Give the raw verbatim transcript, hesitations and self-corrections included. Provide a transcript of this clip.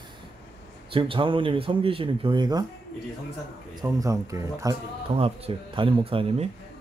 지금 장로님이 섬기시는 교회가 이리 성산교회. 성산교회 다, 통합측 담임 목사님이?